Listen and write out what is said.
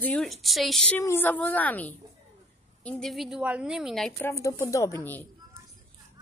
Jutrzejszymi zawodami indywidualnymi najprawdopodobniej.